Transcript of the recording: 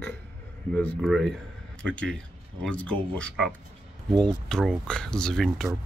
With gray. Okay, let's go wash up. Walltrock, the winter.